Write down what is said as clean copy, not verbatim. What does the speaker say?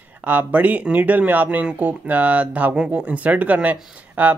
बड़ी नीडल में आपने इनको धागों को इंसर्ट करना है।